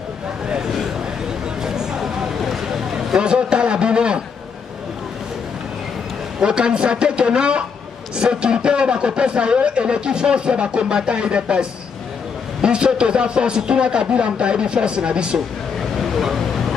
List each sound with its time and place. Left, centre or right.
1.6 s a sound: centre
3.2 s a man's voice: right
6.4 s a man's voice: right
12.6 s a man's voice: right
16.2 s vehicle: centre